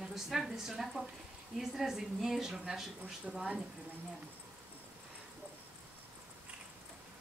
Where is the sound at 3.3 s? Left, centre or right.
Centre.